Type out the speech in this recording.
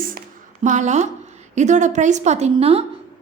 மாலா. இதோட ப்ரைஸ் பார்த்திங்கன்னா